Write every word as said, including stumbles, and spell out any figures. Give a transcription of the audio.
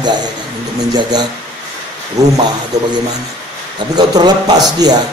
Ya kan, untuk menjaga rumah atau bagaimana. Tapi kalau terlepas dia.